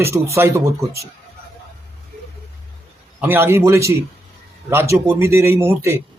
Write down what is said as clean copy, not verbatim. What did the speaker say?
উৎসাহিত বোধ করছি। আমি আগেই বলেছি, রাজ্য কর্মীদের এই মুহূর্তে।